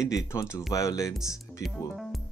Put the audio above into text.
They turn to violent people.